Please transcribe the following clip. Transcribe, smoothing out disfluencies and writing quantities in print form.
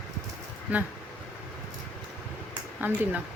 Na. Amtwi no.